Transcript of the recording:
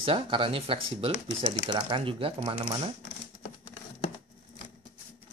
Karena ini fleksibel, bisa digerakkan juga kemana-mana.